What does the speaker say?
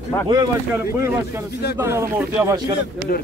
Buyur başkanım, buyur başkanım. Sizi de alalım ortaya başkanım.